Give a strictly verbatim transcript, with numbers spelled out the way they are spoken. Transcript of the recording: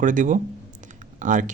করে দিব। আর।